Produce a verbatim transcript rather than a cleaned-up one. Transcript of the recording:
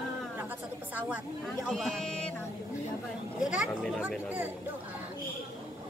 Berangkat satu pesawat. Ya Allah. Ya kan? Amin, amin, amin. Doa.